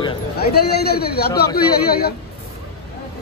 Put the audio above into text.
इधर इधर इधर इधर, अब्दुल अब्दुल, इधर इधर इधर।